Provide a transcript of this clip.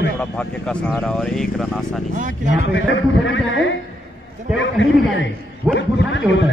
थोड़ा भाग्य का सहारा और एक रन आसानी से। यहाँ पे कहीं भी जाए वो होता है।